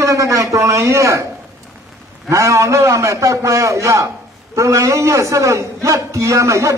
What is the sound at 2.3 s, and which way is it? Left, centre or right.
A man's voice, right.